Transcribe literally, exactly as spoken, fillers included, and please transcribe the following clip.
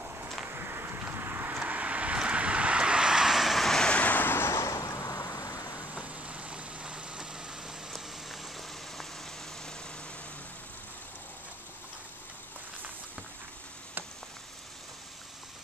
(no speech)